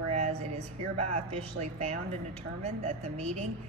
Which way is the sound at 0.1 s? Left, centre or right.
Right.